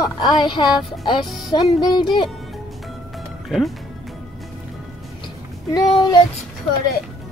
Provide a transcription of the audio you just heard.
I have assembled it. Okay. Now let's put it.